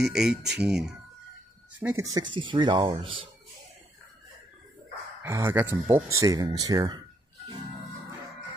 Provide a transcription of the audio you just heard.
18. Let's make it $63. I got some bulk savings here.